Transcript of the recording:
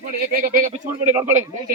ಬೇಗ ಬೇಗ ಬಿಚ್ಚಿಬಿಡ್ಬೇಡಿ, ನೋಡ್ಕೊಳ್ಳಿ.